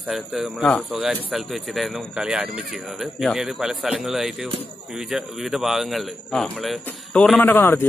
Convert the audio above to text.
സ്ഥലത്ത് നമ്മൾ സ്വകാര്യ സ്ഥലത്ത് വെച്ചിട്ടായിരുന്നു കളി ആരംഭിച്ചിരുന്നത്. പിന്നീട് പല സ്ഥലങ്ങളിലായിട്ട് വിവിധ ഭാഗങ്ങളിൽ നമ്മള് ടൂർണമെന്റ് ഒക്കെ നടത്തി.